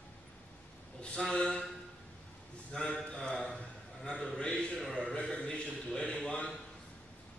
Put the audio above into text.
Hosanna is not an adoration or a recognition to anyone.